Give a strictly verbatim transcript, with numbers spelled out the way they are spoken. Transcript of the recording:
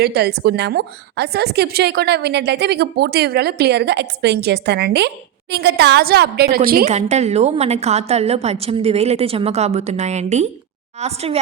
తెలుసుకుందాము. అసలు స్కిప్ చేయకుండా విన్నట్లయితే మీకు పూర్తి వివరాలు క్లియర్గా ఎక్స్ప్లెయిన్ చేస్తానండి. ఇంకా తాజా అప్డేట్ కొన్ని గంటల్లో మన ఖాతాల్లో పద్దెనిమిది వేలు అయితే జమ కాబోతున్నాయండి. రాష్ట్ర.